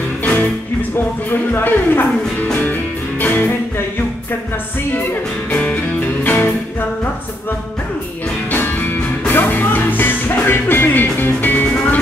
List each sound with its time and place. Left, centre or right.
0.9 s speech: left
3.2 s music: left
5.5 s music: left
8.5 s music: left